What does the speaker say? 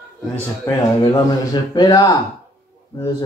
Me desespera, de verdad, me desespera. Me desespera.